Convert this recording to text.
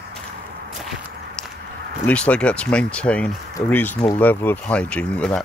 At least I get to maintain a reasonable level of hygiene without